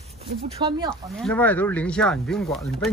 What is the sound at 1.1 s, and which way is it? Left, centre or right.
Speech, centre.